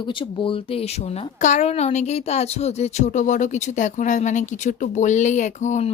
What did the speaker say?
কিছু বলতে এসো না, কারণ অনেকেই তো আছো যে ছোট বড় কিছু দেখো না, মানে কিছু একটু বললেই এখন।